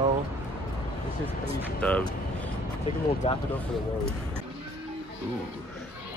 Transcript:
This is crazy. Take a little daffodil for the road. Ooh.